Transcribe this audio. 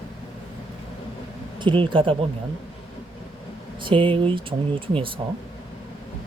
길을 가다 보면 새의 종류 중에서.